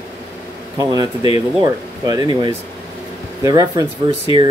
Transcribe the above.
Calling it the day of the Lord. But anyways, the reference verse here